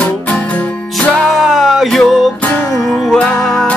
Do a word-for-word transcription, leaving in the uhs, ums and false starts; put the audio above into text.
Dry your blue eyes.